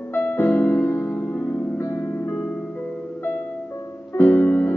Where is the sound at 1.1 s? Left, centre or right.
Left.